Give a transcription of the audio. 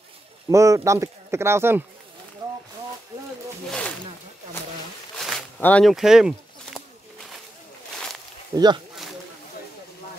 មើលដាំទឹកក្តៅសិនអាណាខ្ញុំខេមយ៉ា។